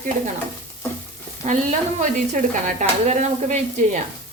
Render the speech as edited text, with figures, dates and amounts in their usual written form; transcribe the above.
എടുക്കണം, നല്ലൊന്ന് മൊരിച്ചെടുക്കണം കേട്ടോ. അതുവരെ നമുക്ക് വെയിറ്റ് ചെയ്യാം.